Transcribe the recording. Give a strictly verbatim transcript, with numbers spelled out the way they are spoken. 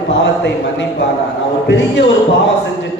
பாவத்தை மன்னிப்பானா? நான் ஒரு பெரிய ஒரு பாவம் செஞ்சுட்டேன்.